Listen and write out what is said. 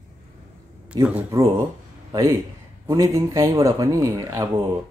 यो भुप्रो हो है। कुनै दिन कहीँबाट पनि अब।